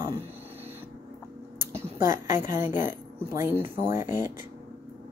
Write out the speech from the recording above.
But I kind of get blamed for it.